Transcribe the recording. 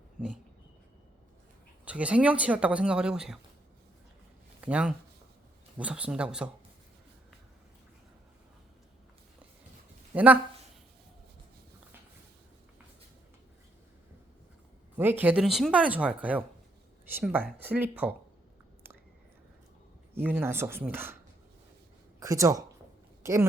네. 저게 생명체였다고 생각을 해보세요. 그냥 무섭습니다. 무서워. 내놔! 왜 개들은 신발을 좋아할까요? 신발, 슬리퍼. 이유는 알 수 없습니다. 그저 깨물.